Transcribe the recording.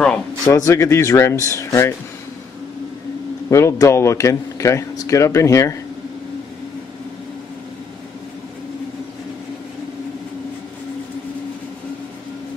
Chrome. So let's look at these rims, right? Little dull looking. Okay, let's get up in here.